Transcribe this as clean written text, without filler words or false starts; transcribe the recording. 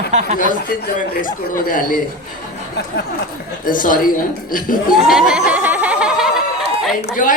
व्यवस्थित जरा ड्रेस कोडमध्ये आले तर सॉरी. हा, एन्जॉय.